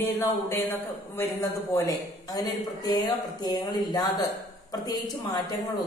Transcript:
ഉടേന്നൊക്കെ വരുന്നത് പോലെ അങ്ങനെ ഒരു പ്രത്യേക പ്രത്യയങ്ങളില്ലാതെ പ്രത്യേകിച്ച് മാറ്റങ്ങളൊന്നും.